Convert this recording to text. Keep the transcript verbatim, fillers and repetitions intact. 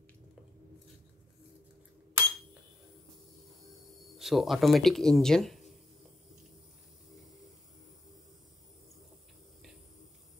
So automatic engine.